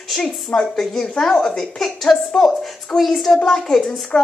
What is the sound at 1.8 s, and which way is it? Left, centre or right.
A woman's voice, centre.